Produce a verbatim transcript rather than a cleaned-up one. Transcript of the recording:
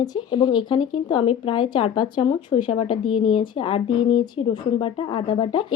এবং এখানে কিন্তু আমি প্রায় চার পাঁচ চামচ সরিষা বাটা দিয়ে নিয়েছি, আর দিয়ে নিয়েছি রসুন বাটা, আদা বাটা।